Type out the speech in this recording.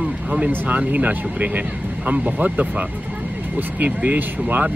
हम इंसान ही नाशुक्रे हैं। हम बहुत दफ़ा उसकी बेशुमार।